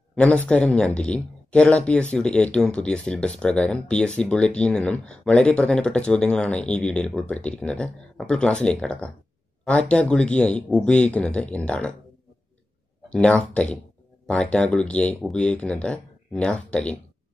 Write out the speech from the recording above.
നമസ്കാരം, ഞാൻ ദിലീപ്. കേരള PSCയുടെ ഏറ്റവും പുതിയ സിലബസ് പ്രകാരം PSC ബുള്ളറ്റിനിൽ നിന്നും വളരെ പ്രധാനപ്പെട്ട ചോദ്യങ്ങളാണ് ഈ വീഡിയോയിൽ ഉൾപ്പെടുത്തിയിരിക്കുന്നത്. അപ്പോൾ ക്ലാസ്സിലേക്ക് കടക്കാം. പാറ്റാ ഗുളികയായി ഉപയോഗിക്കുന്നത് എന്താണ്? നാഫ്തലിൻ. പാറ്റാ ഗുളികയായി ഉപയോഗിക്കുന്നത് നാഫ്തലിൻ.